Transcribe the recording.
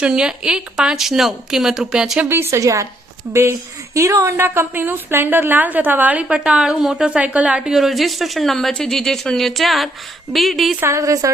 0159, કિંમત રૂપિયા છે 20,000. 2, હીરો હોન્ડા કંપનીનું સ્પ્લેન્ડર લાલ તથા વાળી પટ્ટાવાળું motorcycle, RTO registration number છે GJ 04 BD 37.